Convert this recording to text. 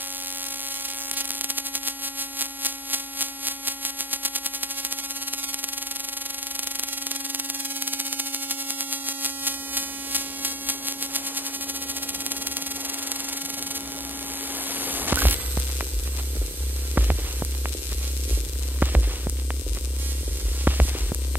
(no speech)